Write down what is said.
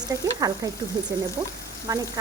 হালকা একটু ভেজে নেব, মানে।